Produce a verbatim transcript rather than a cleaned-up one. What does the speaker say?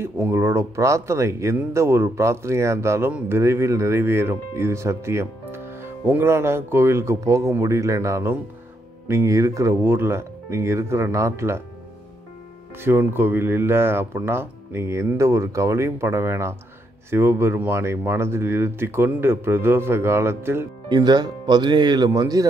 உங்களோட பிரார்த்தனை எந்த ஒரு பிரார்த்தனையாக இருந்தாலும் விரைவில் நிறைவேறும். இது சத்தியம். உங்களால் கோவிலுக்கு போக முடியலனாலும் நீங்கள் இருக்கிற ஊரில், நீங்கள் இருக்கிற நாட்டில் சிவன் கோவில் இல்லை அப்படின்னா நீங்கள் எந்த ஒரு கவலையும் பட வேணாம். சிவபெருமானை மனதில் இருத்தி கொண்டு பிரதோஷ காலத்தில் இந்த பதினேழு மந்திர.